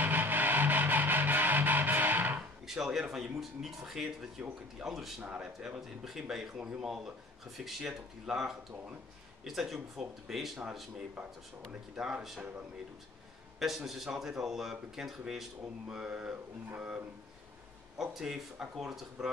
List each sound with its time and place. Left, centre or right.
0.0 s music: right
2.6 s speech: centre
13.6 s speech: centre
17.9 s speech: centre